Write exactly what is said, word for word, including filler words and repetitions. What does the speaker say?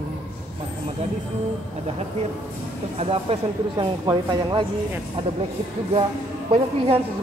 Mogadishu, ada Hard Hit, terus ada Fast and Furious yang kembali tayang lagi, ada Black Heat juga. Banyak pilihan sih.